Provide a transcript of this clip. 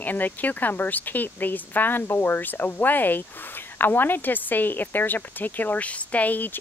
And the cucumbers keep these vine borers away. I wanted to see if there's a particular stage